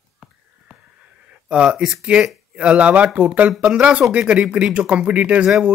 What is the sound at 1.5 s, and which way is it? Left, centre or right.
Speech, centre.